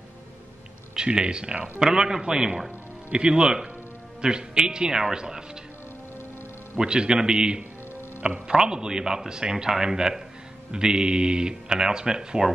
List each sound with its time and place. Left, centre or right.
0.9 s a man's voice: right
6.8 s a man's voice: centre